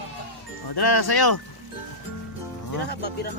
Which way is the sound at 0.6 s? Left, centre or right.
Left.